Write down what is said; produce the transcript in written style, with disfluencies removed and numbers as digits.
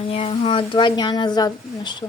Я його 2 дня назад знайшов.